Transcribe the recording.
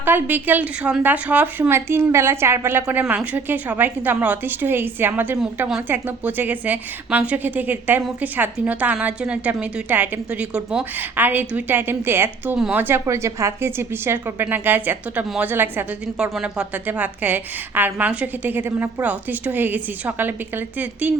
সকাল বিকেল সন্ধ্যা সব সময় তিন বেলা চার বেলা করে মাংস খেয়ে সবাই কিন্তু আমরা অতিষ্ঠ হয়ে গেছি। আমাদের মুখটা মনে হচ্ছে একদম পচে গেছে মাংস খেতে খেতে। তাই মুখে স্বাদ ভিন্নতা আনার জন্য এটা আমি দুইটা আইটেম তৈরি করব। আর এই দুইটা আইটেম দিয়ে এত মজা করে যে ভাত খেয়েছি, বিশ্বাস করবেন না গাছ, এতটা মজা লাগছে। এতদিন পর মনে ভর্তাতে ভাত খায় আর মাংস খেতে খেতে মানে পুরো অতিষ্ঠ হয়ে গেছি। সকালে বিকালে তিন।